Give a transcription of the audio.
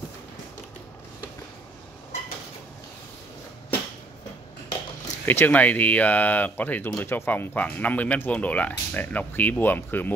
Cái chiếc này thì có thể dùng được cho phòng khoảng 50 mét vuông đổ lại. Đấy, lọc khí buồm, khử mùi.